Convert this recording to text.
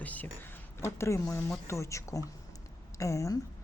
Отримуємо точку N.